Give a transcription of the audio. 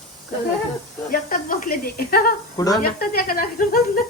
एकटाच बसले ते. कुठं? एकटाच एका जागेवर बसले.